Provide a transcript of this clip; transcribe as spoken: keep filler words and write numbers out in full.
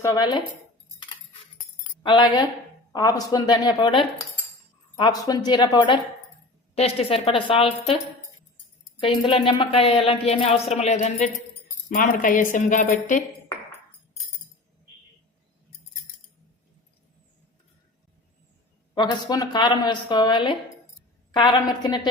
వేసుకోవాలి. అలాగే half spoon ధనియా powder, half spoon జీరా powder, taste సరిపడా సాల్ట్. ఇంకా ఇందులో నిమ్మకాయ ఎలాంటి ఏమీ అవసరం లేదండి, మామిడికాయ వేసాం కాబట్టి. ఒక స్పూన్ కారం వేసుకోవాలి. కారం మీరు తినే.